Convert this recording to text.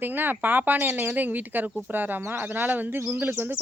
பார்த்தீங்கன்னா பாப்பான்னு என்னை வந்து எங்கள் வீட்டுக்காரர் கூப்பிட்றாராமா. அதனால் வந்து இவங்களுக்கு வந்து.